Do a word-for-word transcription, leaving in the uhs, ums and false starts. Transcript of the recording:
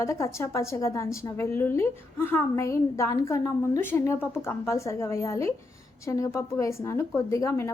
తర్వాత కచ్చా పచ్చగా దంచిన వెల్లుల్లి, ఆహా మెయిన్ దానికన్నా ముందు శనగపప్పు కంపల్సరిగా వేయాలి. శనగపప్పు వేసినాను. కొద్దిగా మినప.